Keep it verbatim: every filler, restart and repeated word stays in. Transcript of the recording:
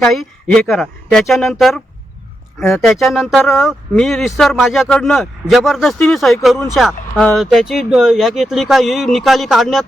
काही हे करा. त्याच्यानंतर अ, त्याच्यानंतर अ, मी रिसर माझ्याकडनं जबरदस्तीने सही करून शा अ, त्याची ड- ह्या घेतली का ही निकाली काढण्यात.